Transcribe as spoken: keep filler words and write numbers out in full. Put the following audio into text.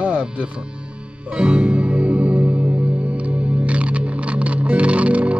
Five different. Uh,